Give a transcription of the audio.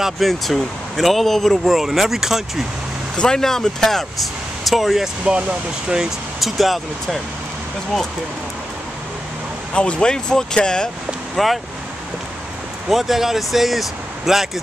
I've been to and all over the world, in every country. Because right now I'm in Paris. Tori Escobar, Nothing But Strings, 2010. Let's walk here. I was waiting for a cab, right? One thing I gotta say is, black is